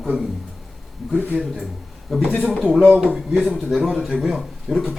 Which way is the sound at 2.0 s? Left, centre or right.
Centre.